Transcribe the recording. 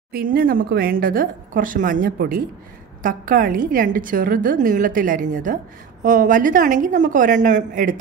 പിന്നെ നമുക്ക് വേണ്ടത് കുറച്ച് മഞ്ഞൾപ്പൊടി, തക്കാളി 2 ചെറുത് നീളത്തിലരിഞ്ഞത്, വലുതാണെങ്കിൽ നമുക്ക് ഒരെണ്ണം എടുത്താൽ.